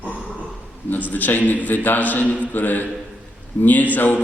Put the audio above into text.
Nadzwyczajnych wydarzeń, które nie zauważyły.